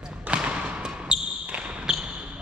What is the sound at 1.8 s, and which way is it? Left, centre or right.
Basketball bounce, centre.